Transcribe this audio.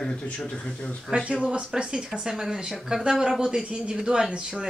Ты что ты хотела спросить? Хотела вас спросить, Хасай Магомедович, когда вы работаете индивидуально с человеком,